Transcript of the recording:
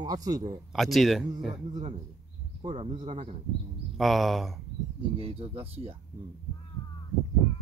暑いで。暑いで。水がないで。これら水がなきゃない。 아. 人間と出すや。うん。